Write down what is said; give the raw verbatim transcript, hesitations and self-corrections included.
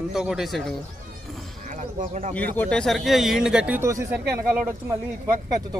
కొట్టేసాడు. ఈడు కొట్టేసరికి ఈడిని గట్టిగా తోసేసరికి వెనకాలోడు వచ్చి మళ్ళీ ఇటు పక్క కత్తితో.